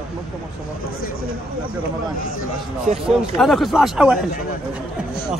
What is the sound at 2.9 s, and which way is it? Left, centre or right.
Speech, right.